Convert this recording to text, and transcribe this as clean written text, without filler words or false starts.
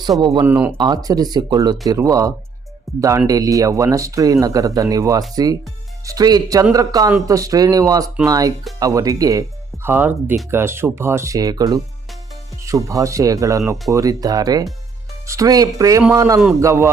ಉತ್ಸವವನ್ನು ಆಚರಿಸಿಕೊಳ್ಳುತ್ತಿರುವ ದಾಂಡೇಲಿಯ ವನಶ್ರೀ ನಗರದ ನಿವಾಸಿ ಶ್ರೀ ಚಂದ್ರಕಾಂತ್ ಶ್ರೀನಿವಾಸ್ ನಾಯ್ಕ್ ಅವರಿಗೆ ಹಾರ್ದಿಕ ಶುಭಾಶಯಗಳು. ಶುಭಾಶಯಗಳನ್ನು ಕೋರಿದ್ದಾರೆ ಶ್ರೀ ಪ್ರೇಮಾನಂದ್ ಗವ.